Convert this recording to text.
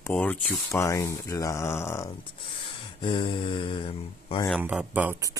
Porcupine Land. I am about